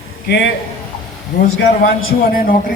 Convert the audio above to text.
કે રોજગાર વાંછુ અને નોકરી.